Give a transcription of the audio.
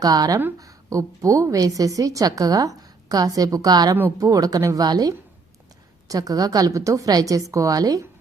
కారం, ఉప్పు వేసేసి చక్కగా కాసేపు కారం ఉప్పు ఉడకనివ్వాలి. చక్కగా కలుపుతూ ఫ్రై చేసుకోవాలి.